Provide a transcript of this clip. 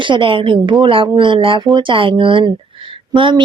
แสดงถึงผู้รับเงินและผู้จ่ายเงิน เมื่อมี